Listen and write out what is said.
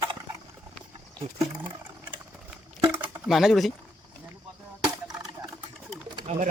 માના જોડેથી. અમે.